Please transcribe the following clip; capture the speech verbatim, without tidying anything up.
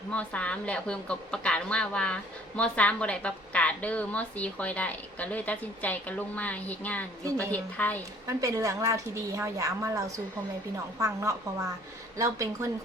มสามแล้วเพิ่นก็ประกาศออกมาว่า มสามบ่ได้ประกาศเด้อมสี่ค่อยได้ก็เลยตัดสินใจก็ลงมาเฮ็ดงานอยู่ประเทศไทย มันเป็นเรื่องราวที่ดีเฮาอยากเอามาเล่าสู่พ่อแม่พี่น้องฟังเนาะเพราะว่าเราเป็นคน